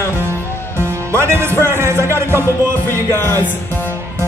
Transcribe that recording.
My name is Prayer Hands. I got a couple more for you guys.